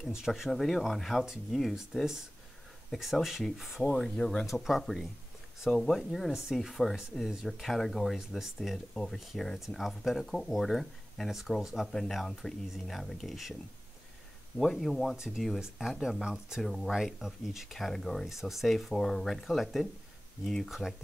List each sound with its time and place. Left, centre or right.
0.1 s speech: centre
4.5 s speech: centre
14.6 s speech: centre